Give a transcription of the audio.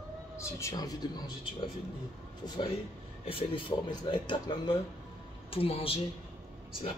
Si tu as envie de manger, tu vas venir. Vous voyez, elle fait l'effort maintenant, elle tape ma main pour manger. C'est la